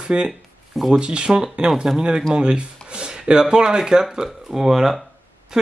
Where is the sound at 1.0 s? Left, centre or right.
Right.